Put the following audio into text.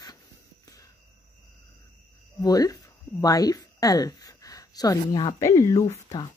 Wolf, wife, elf. Sorry, यहाँ पे लूफ था।